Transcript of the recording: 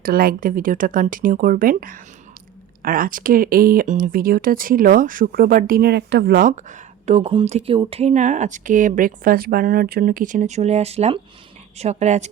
একটা লাইক দিয়ে ভিডিওটা কন্টিনিউ করবেন। আর আজকের এই ভিডিওটা ছিল শুক্রবার দিনের একটা ভ্লগ। তো ঘুম থেকে উঠেই না আজকে ব্রেকফাস্ট বানানোর জন্য কিচেনে চলে আসলাম। সকালে।